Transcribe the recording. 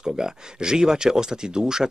Živa će ostati duša.